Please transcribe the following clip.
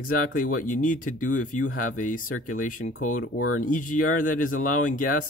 Exactly what you need to do if you have a circulation code or an EGR that is allowing gas.